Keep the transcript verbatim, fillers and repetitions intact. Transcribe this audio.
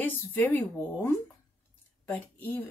It's very warm, but even